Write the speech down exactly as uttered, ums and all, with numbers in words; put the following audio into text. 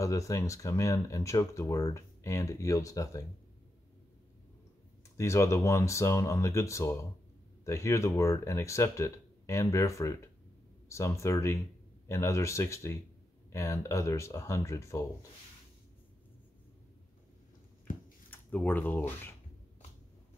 Other things come in and choke the word, and it yields nothing. These are the ones sown on the good soil. They hear the word and accept it and bear fruit, some thirty, and others sixty, and others a hundredfold. The word of the Lord.